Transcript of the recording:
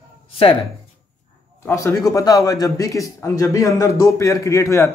7। तो आप सभी को पता होगा जब भी अंदर दो पेयर क्रिएट हो जाते।